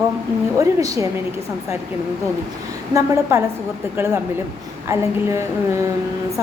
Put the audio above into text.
അപ്പം ഒരു വിഷയം എനിക്ക് സംസാരിക്കണമെന്ന് തോന്നി. നമ്മൾ പല സുഹൃത്തുക്കൾ തമ്മിലും അല്ലെങ്കിൽ.